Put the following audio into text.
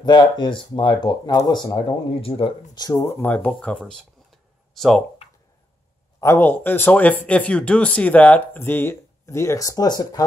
That is my book. Now listen, I don't need you to chew my book covers. So I will. So if you do see that, the explicit